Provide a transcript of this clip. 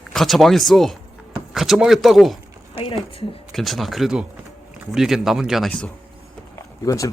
가차 망했어. 가차 망했다고. 하이라이트. 괜찮아. 그래도 우리에겐 남은 게 하나 있어. 이건 지금.